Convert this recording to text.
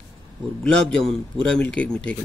और गुलाब जामुन पूरा मिलके एक मिठाई का।